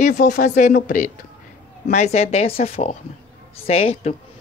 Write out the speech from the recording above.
E vou fazer no preto. Mas é dessa forma, certo?